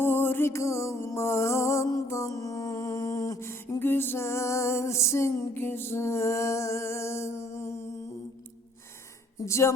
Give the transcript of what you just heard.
Nuri kalmandan güzelsin güzel.